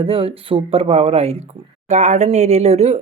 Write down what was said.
Super power ആയിരിക്കും. Garden ഏരിയയിൽ ഒരു